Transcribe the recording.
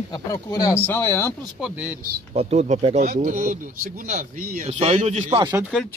A procuração é amplos poderes. Pra tudo, pra pegar o duto. Tudo, segunda via. É só ir no despachante que ele